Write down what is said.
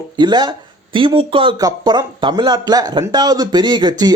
இல்லை திமுகவுக்கு அப்புறம் தமிழ்நாட்டில் ரெண்டாவது பெரிய கட்சி.